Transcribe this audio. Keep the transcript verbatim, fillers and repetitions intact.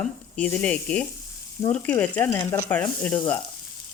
ഇതിലേക്ക് നുറുക്കി വെച്ച നേന്ത്രപ്പഴം ഇടുക.